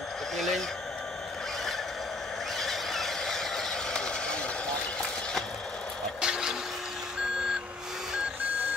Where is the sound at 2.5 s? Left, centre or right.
Centre.